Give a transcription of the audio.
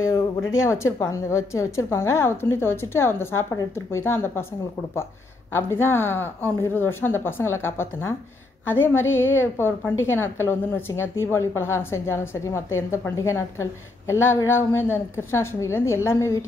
ரெடியாக வச்சுருப்பாள், அந்த வச்சுருப்பாங்க. அவள் துணி துவைச்சிட்டு அந்த சாப்பாடு எடுத்துகிட்டு போய் தான் அந்த பசங்களுக்கு கொடுப்பா. அப்படி தான் அவன் 20 வருஷம் அந்த பசங்களை காப்பாற்றினா. அதே மாதிரி இப்போ ஒரு பண்டிகை நாட்கள் வந்துன்னு வச்சுங்க, தீபாவளி பலகாரம் செஞ்சாலும் சரி, மற்ற எந்த பண்டிகை நாட்கள் எல்லா விழாவுமே இந்த கிருஷ்ணாஷ்டமிலேருந்து எல்லாமே வீட்டில்.